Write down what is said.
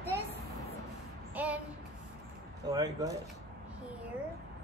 This and All right, go ahead. Here.